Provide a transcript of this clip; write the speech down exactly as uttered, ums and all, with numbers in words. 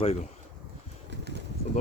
Zajdą. Są.